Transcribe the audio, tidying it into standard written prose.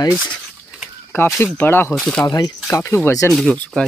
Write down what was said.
Guys काफ़ी बड़ा हो चुका है भाई, काफ़ी वजन भी हो चुका है।